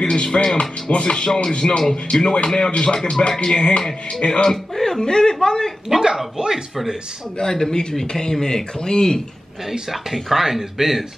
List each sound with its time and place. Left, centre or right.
0.0 s speech: left
4.5 s speech: centre
5.0 s speech: left
6.3 s speech: centre
8.1 s speech: left
9.7 s speech: centre